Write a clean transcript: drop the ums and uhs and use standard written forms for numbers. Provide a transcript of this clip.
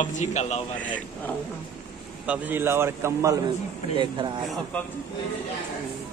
PUBG का lover है। PUBG lover कंबल में देख रहा है।